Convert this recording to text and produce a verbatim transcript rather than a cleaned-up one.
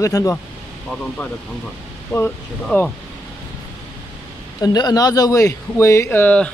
个长短。包装袋的长短。哦哦。And another way, we uh.